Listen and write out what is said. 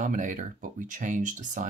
Denominator, but we change the sign.